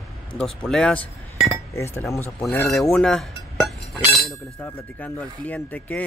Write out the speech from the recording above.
Dos poleas. Esta le vamos a poner de una. Lo que le estaba platicando al cliente, que